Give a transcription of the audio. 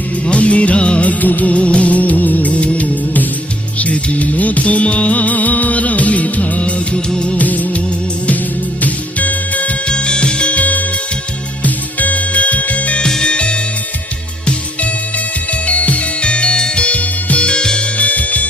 আমি রাখবো, সেদিনও তোমার আমি থাকবো।